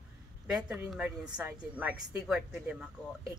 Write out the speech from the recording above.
Veteran Marine Sergeant Mark Stewart Pilimaco,